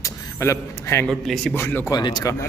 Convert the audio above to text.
मतलब hang out place ही बोल लो college का।